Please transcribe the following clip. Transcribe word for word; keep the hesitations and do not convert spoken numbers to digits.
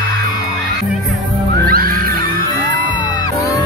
(no speech)